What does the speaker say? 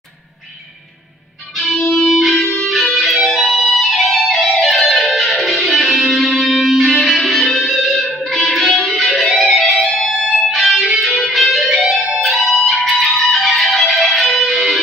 (no speech)